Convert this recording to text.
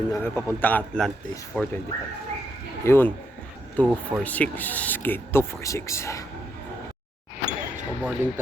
Papuntang Atlanta is 4:25. Yun. 246. Gate 246. So boarding.